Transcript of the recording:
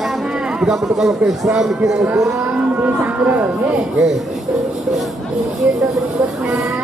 Kita butuhkan waktu ekstra niki ring ukur. Di sanggra, nggih. Nggih. Niki untuk berikutnya.